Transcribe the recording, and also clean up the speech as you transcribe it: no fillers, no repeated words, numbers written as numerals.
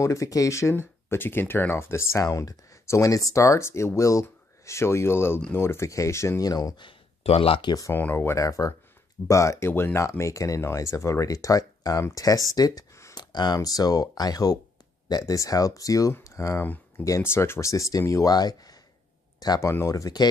Notification, but you can turn off the sound. So when it starts, it will show you a little notification, you know, to unlock your phone or whatever, but it will not make any noise. I've already tested. So I hope that this helps you. Again, search for SystemUI, tap on notification.